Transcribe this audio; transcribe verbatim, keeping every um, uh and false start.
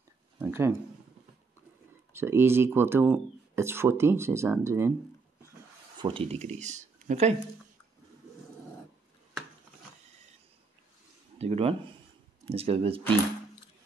Okay. So E is equal to, it's forty, so it's a hundred and forty degrees. Okay. The good one. Let's go with B.